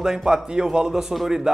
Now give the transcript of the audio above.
Da empatia, o valor da sororidade.